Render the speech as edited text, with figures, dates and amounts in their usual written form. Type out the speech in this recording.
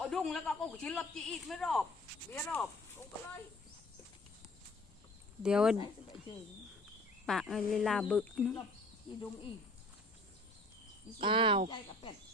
ดุงแล้วก็กูชิลบจีอีกไม่รอบเบียรอบกูก็เลย เดี๋ยว ปะลีลาบึนะ ลบจีดุงอีก อ้าว ใจกับเป็ด